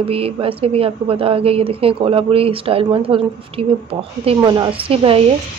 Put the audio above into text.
भी वैसे भी आपको पता आ गया। ये देखें कोल्हापुरी स्टाइल 1050 में बहुत ही मुनासिब है ये।